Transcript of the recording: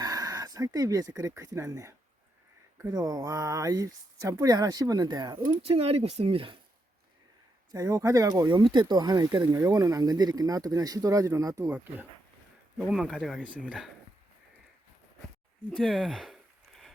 상태에 비해서 그래 크진 않네요. 그래도 와, 이 잔뿌리 하나 씹었는데 엄청 아리고 씁니다. 자, 요거 가져가고 요 밑에 또 하나 있거든요. 요거는 안 건드릴게 놔둬 그냥 시도라지로 놔두고 갈게요. 요것만 가져가겠습니다. 이제.